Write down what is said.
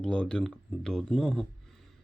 Була один до одного.